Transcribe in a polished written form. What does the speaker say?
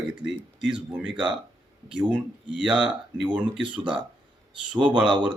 घेतली, तीच भूमिका घेऊन या निवडणुकीतसुद्धा स्वबळावर.